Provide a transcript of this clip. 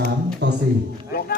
3-4